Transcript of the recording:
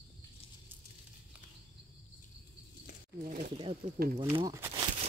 นี่ก็สิไปเอาตัวหุ่นก่อนเนาะ